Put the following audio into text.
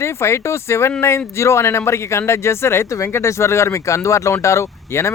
52790 అనే నెంబర్కి కండక్ట్ చేస్తే రైతు వెంకటేశ్వర్లు గారు మీకు అందుబాటులో ఉంటారు.